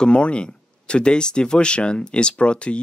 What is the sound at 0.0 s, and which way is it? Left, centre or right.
Speech, left.